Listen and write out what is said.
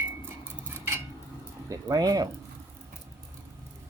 เสร็จแล้ว